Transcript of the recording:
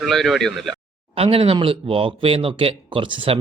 ഉള്ള പരിപാടിയൊന്നുമില്ല. അങ്ങനെ നമ്മൾ വാക്ക് വേ എന്നൊക്കെ കുറച്ച് സമയം.